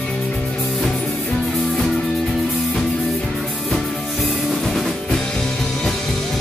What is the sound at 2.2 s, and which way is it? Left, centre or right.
Music, centre.